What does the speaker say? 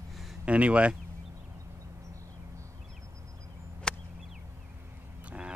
Anyway.